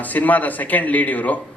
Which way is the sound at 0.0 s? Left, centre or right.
Left.